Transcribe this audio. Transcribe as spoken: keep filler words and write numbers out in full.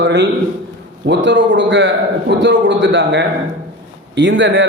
அவர்கள் உத்தரவு கொடுக்க உத்தரவு கொடுத்துட்டாங்க. இந்த நேரம்.